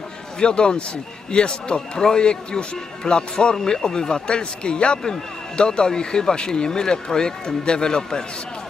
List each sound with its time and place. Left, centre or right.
0.3 s a man's voice: left